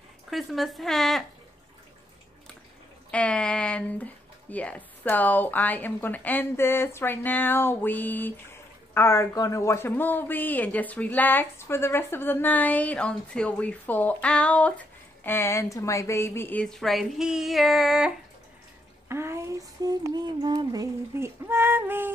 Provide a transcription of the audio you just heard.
Christmas hat. And yes, so I am going to end this right now. We are going to watch a movie and just relax for the rest of the night until we fall out. And my baby is right here. I see me, my baby, mommy.